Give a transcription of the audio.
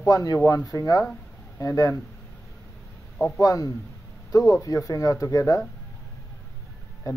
Open your one finger and then open two of your finger together and.